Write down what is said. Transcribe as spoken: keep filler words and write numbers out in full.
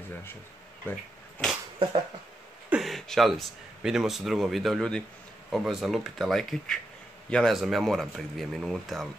Jedan, šest. Ne. Šalim se. Vidimo se u drugom videu, ljudi. Obavezno lupite lajkić. Ja ne znam, ja moram prek dvije minute, ali.